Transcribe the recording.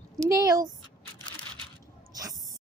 Nails. Yes.